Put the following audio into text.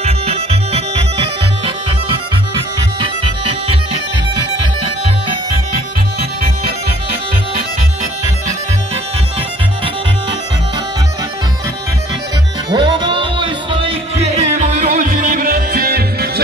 Ovo iz majke, moj rođeni brate.